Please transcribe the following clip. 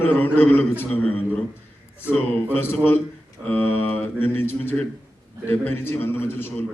Round టేబుల్లో కూర్చున్నాం మేమందరం. So first of all, నేను ఇంచుమించుగా 70 నుంచి 100 మధ్యలో షోలు.